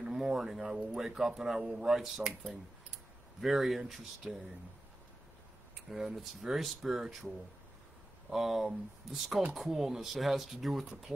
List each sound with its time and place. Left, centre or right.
0.0 s a sound: centre
0.5 s speech: centre
5.9 s speech: centre
8.3 s speech: centre